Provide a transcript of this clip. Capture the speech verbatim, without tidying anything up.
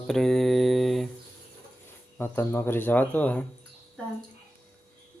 નોકરી, અત્યારે નોકરી જવાતો હે.